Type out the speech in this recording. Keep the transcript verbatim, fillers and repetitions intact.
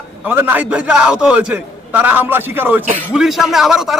আমাদের নাহিদ ভাইরা আহত হয়েছে, তারা হামলা শিকার হয়েছে, গুলির সামনে আবারও তারা।